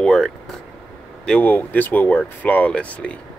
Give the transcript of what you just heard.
Work. This will work flawlessly.